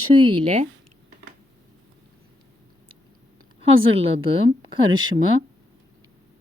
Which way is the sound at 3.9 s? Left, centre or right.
Right.